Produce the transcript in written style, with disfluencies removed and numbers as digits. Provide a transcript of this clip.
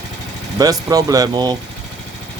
Bez problemu.